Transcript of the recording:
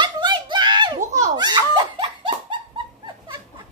Word lang! Buko.